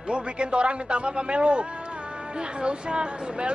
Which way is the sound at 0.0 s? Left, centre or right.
Right.